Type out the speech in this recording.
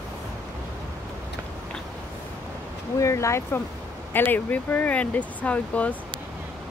We're live from LA River, and this is how it goes.